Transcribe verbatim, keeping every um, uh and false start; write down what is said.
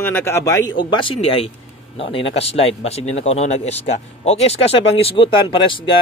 Nakaabay og basin di ay no ni naka-slide, basig ni nakaunho nag-eska. Og eska sa bangisgutan pares.